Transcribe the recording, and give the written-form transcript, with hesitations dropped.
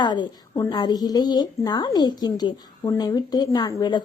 உன் அருகிலேயே நான் இருக்கின்றேன். உன்னை விட்டு நான் விலகு.